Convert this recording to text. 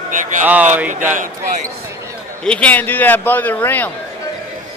That guy Oh, he got twice. He can't do that above the rim.